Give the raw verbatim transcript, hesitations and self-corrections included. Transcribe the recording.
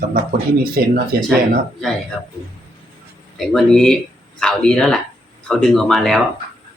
สำหรับคนที่มีเซนส์เนาะเซียน ใช่ เตี้ยเนาะ ใช่ครับผม แต่วันนี้ข่าวดีแล้วล่ะ เขาดึงออกมาแล้ว